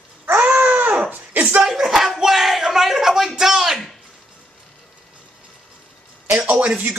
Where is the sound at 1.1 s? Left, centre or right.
Right.